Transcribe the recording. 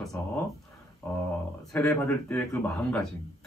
세례 받을 때 그 마음가짐.